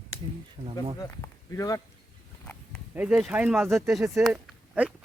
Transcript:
এই যে শাহিন মাছ ধরতে এসেছে। এই।